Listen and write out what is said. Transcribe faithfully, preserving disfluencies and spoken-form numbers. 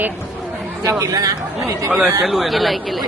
เจ๊กินแล้วนะ ก็เลยเจ๊ลุย กินเลยกินเลย